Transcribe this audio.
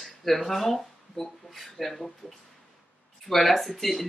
J'aime vraiment beaucoup, j'aime beaucoup. Voilà, c'était